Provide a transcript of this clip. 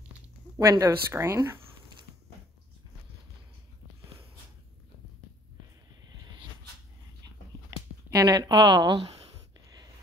Window screen. And it all